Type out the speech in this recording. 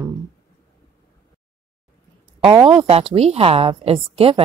All that we have is given.